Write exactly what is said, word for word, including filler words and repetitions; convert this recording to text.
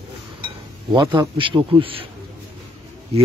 Watt altmış dokuz.